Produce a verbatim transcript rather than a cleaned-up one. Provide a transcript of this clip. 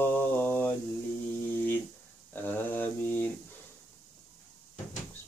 الضالين. آمين.